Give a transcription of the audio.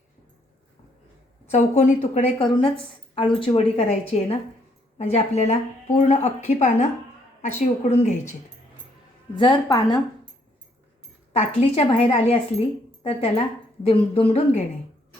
चौकोनी तुकडे करूनच आळूची वडी करायची आहे ना, म्हणजे आपल्याला पूर्ण अख्खी पानं अशी उकडून घ्यायची. जर पानं ताटलीच्या बाहेर आली असली तर त्याला दुमडून घेणे.